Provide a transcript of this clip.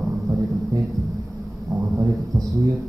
عن طريق ال painting أو عن طريق التصوير.